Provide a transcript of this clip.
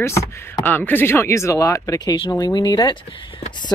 Because we don't use it a lot, but occasionally we need it.